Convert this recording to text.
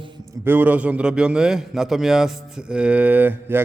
Był rozrząd robiony, natomiast jak